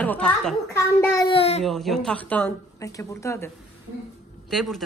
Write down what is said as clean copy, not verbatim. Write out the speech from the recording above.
O taxta. Bu kandalı. Yox, yox, taxtan. Bəlkə buradadır. De burada.